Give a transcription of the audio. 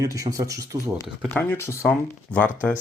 1300 zł. Pytanie, czy są warte.